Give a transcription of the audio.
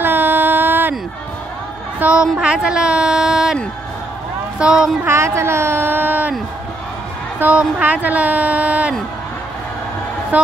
ริญ ทรงพระเจริญ ทรงพระเจริญ ทรงพระเจริญ